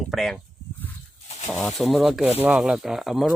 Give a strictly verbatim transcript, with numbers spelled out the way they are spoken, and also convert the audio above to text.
แปลง อ๋อสมมติว่าเกิดงอกแล้วก็เอามา